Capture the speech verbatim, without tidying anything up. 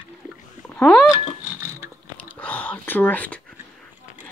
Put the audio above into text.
Huh? Oh, drift.